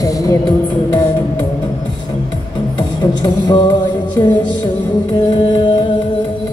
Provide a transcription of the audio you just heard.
深夜独自难过，反复重播着这首歌。